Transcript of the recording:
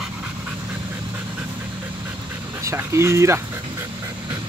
Shakira.